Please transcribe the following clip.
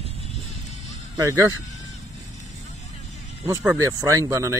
I guess most probably a frying banana.